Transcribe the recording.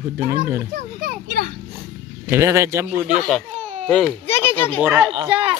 Hudu nende. Weha, weha jambu dia ka. Hei, joget, joget. Mbora.